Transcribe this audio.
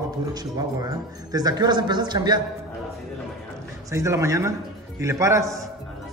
Puro Chihuahua, ¿verdad? ¿Desde qué horas empezaste a chambear? A las 6 de la mañana. 6 de la mañana. ¿Y le paras? A las